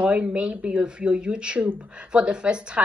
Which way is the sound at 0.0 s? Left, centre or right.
Right.